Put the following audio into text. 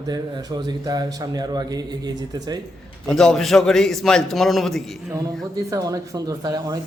সহযোগিতার সামনে আরও আগে এগিয়ে যেতে চাই। আমাদের অফিস সহকারী ইসমাইল, তোমার অনুভূতি কি? অনুভূতি স্যার অনেক সুন্দর স্যার, অনেক।